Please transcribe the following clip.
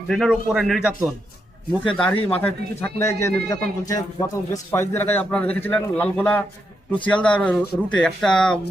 ট্রেনের উপরে নির্যাতন, মুখে দাড়ি মাথায় টুপি থাকলে যে নির্যাতন চলছে। গত বেশ কয়েকদিন আগে আপনারা দেখেছিলেন লালগোলা টু শিয়ালদা রুটে একটা